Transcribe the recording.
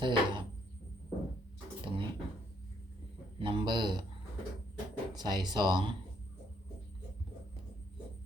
ครับ ตรงนี้ number ใส่2